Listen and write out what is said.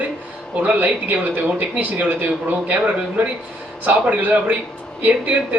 ஒரு நாள் லைட்டுக்கு எவ்வளோ தேவைப்படும், டெக்னீஷியனுக்கு எவ்வளோ தேவைப்படும், கேமரா முன்னாடி சாப்பாடு எவ்வளோ, அப்படி end to end.